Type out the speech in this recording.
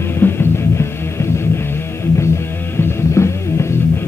(no speech)